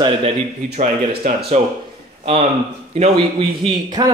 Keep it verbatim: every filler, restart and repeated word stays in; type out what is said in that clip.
Decided that he'd, he'd try and get us done. So, um, you know, we, we he kind of.